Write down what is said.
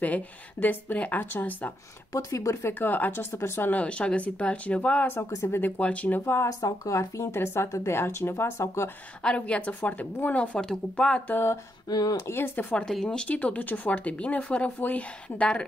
Despre aceasta. Pot fi bârfe că această persoană și-a găsit pe altcineva sau că se vede cu altcineva sau că ar fi interesată de altcineva sau că are o viață foarte bună, foarte ocupată, este foarte liniștită, o duce foarte bine fără voi, dar